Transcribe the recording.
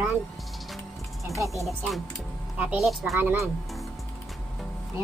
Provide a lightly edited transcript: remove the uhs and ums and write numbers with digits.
Brand. Siyempre, Philips yan. Kaya Philips, baka naman.